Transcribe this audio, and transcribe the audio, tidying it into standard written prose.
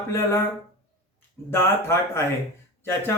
आपल्याला 10 थाट आहे, ज्याच्या.